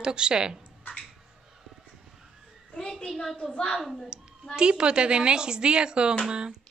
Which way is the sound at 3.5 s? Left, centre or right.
Left.